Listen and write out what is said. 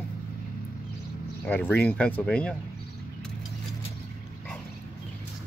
Out of Reading, Pennsylvania.